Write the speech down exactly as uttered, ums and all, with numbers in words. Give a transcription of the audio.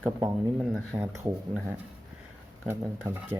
กระป๋องนี้มันราคาถูกนะฮะ ก็ต้องทำใจ